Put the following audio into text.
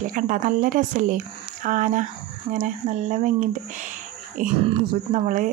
കണ്ടാൽ നല്ല രസമല്ലേ ആന ഇങ്ങനെ നല്ല ഭംഗിയുണ്ട്. നമ്മൾ.